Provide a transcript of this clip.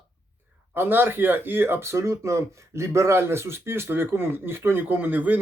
Анархія і абсолютно ліберальне суспільство, в якому ніхто нікому не винен.